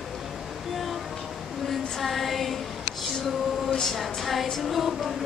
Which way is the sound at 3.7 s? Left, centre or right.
Centre.